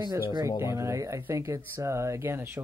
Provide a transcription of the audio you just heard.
I think that's great, Damon. I think it's, again, a show.